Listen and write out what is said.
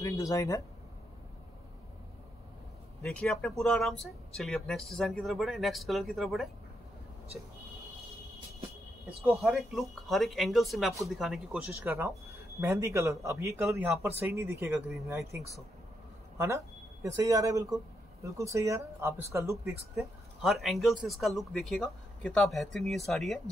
Design है, देख लिया आपने पूरा आराम से। चलिए अब नेक्स्ट डिजाइन की तरफ बढ़े, नेक्स्ट कलर की तरफ बढ़े। चलिए इसको हर एक लुक, हर एक एंगल से मैं आपको दिखाने की कोशिश कर रहा हूँ। मेहंदी कलर, अब ये कलर यहाँ पर सही नहीं दिखेगा ग्रीन में, I think so, है ना? ये सही आ रहा है, बिल्कुल बिल्कुल सही आ रहा है। आप इसका लुक देख सकते हैं, हर एंगल से इसका लुक देखिएगा कितना बेहतरीन ये साड़ी है।